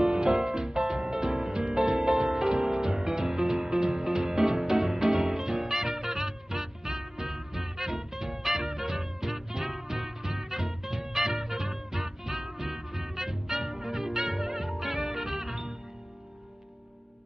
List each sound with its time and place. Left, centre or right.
0.0 s music: right